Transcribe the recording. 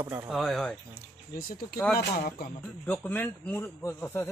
আপোনাৰ হয়। হয়, হয়। वैसे तो कितना था आपका माटी? ডকুমেণ্ট মোৰ ওচৰতে।